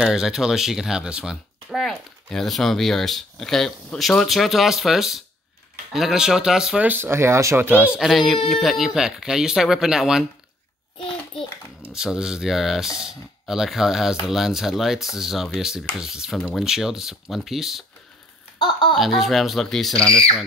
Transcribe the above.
Hers. I told her she can have this one. Mine. Yeah, this one will be yours. Okay, show it to us first. You're not going to show it to us first? Okay, I'll show it to us. And then you pick, okay? You start ripping that one. So this is the RS. I like how it has the lens headlights. This is obviously because it's from the windshield. It's one piece. And these rims look decent on this one.